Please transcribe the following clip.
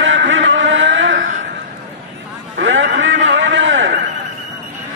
Referee महोदय, referee महोदय।